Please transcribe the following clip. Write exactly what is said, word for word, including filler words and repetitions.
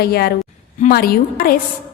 అయ్యారు. మరియు ఆర్ఎస్.